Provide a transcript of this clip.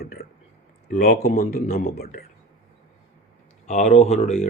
లోకమందు నమ్మబడ్డాడు, ఆరోహణుడయ్యాడు.